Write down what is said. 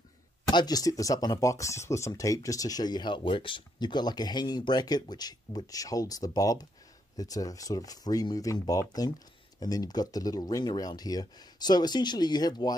I've just set this up on a box just with some tape just to show you how it works. You've got like a hanging bracket which holds the bob. It's a sort of free moving bob thing. And then you've got the little ring around here. So essentially you have wires.